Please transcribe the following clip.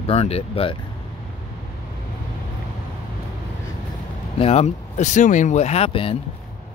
Burned it, but now I'm assuming what happened.